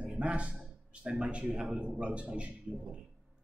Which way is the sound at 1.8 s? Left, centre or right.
Centre.